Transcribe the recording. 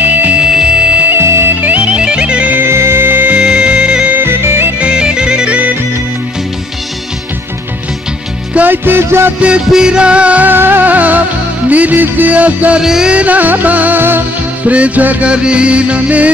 Kaj te dža te phirav, milicija astarena ma, sreća kari nane.